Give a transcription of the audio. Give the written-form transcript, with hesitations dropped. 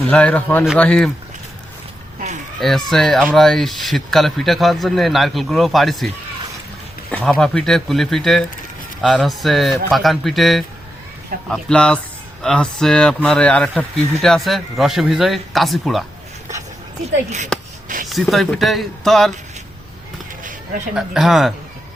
বিসমিল্লাহির রহমানির রহিম। এসে আমরা এই শীতকালে পিঠে খাওয়ার জন্য নারকেলগুলো পাড়িছি, ভাপা পিঠে, কুলি পিঠে, আর হচ্ছে পাকান পিঠে, প্লাস হচ্ছে আপনার আর একটা কি পিঠে আছে রসে ভিজাই কাশি পোড়া, চিতই পিঠে তো আর হ্যাঁ।